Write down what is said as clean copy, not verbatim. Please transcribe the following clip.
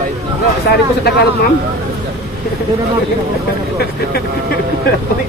Sali ko sa Tagalog, ma'am. Doon na ma'am, pinakuha na po.